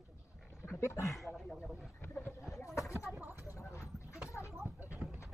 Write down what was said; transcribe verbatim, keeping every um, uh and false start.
Lapit.